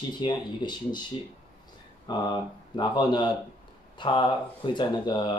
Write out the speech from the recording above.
天，一个星期，然后呢，他会在那个。